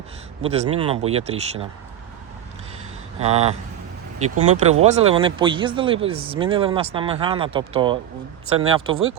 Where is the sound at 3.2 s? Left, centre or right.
Centre.